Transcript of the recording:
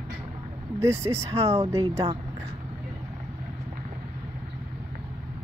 This is how they dock.